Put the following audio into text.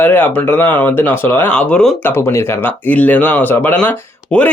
அப்படின்றதான் வந்து நான் சொல்ல வரேன். அவரும் தப்பு பண்ணியிருக்காரு தான், இல்லைன்னு நான் சொல்ல. பட் ஆனால் ஒரு